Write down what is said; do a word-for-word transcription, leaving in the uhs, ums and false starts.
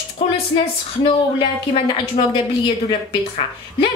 تقولوا سنا نسخنو ولا كيما نعجنو هكذا باليد ولا بال pétrin، لا.